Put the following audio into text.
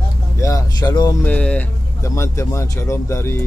Ya, shalom teman-teman, shalom dari.